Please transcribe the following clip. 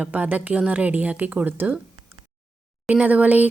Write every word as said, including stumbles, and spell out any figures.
അപ്പോൾ അതൊക്കെ ഒന്ന് റെഡിയാക്കി കൊടുത്തു. പിന്നെ അതുപോലെ ഈ